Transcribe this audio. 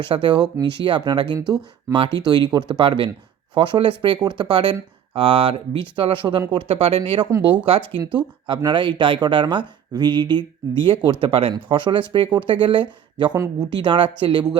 সাথে হোক মিশিয়ে আপনারা কিন্তু মাটি তৈরি করতে পারবেন। ফসলে স্প্রে করতে পারেন আর বীজতলা শোধন করতে পারেন। এরকম বহু কাজ কিন্তু আপনারা এই ট্রাইকোডার্মা ভিরিডি দিয়ে করতে পারেন। ফসলে স্প্রে করতে গেলে যখন গুটি দাঁড়াচ্ছে লেবু।